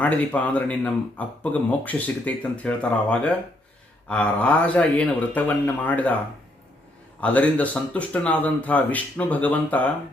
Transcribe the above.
ಮಾಡಿದೀಪ ಅಂದ್ರೆ ನಿನ್ನ ಅಪ್ಪಗೆ ಮೋಕ್ಷ ಸಿಗ್ತೈತೆ ಅಂತ ಹೇಳ್ತಾರೆ. ಆವಾಗ ಆ ರಾಜ ಏನು ವ್ರತವನ್ನು ಮಾಡಿದ, ಅದರಿಂದ ಸಂತುಷ್ಟನಾದಂಥ ವಿಷ್ಣು ಭಗವಂತ.